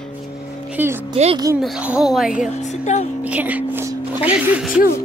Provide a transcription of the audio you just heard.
He's digging this hole right here. Sit down. You can't. I want to dig too.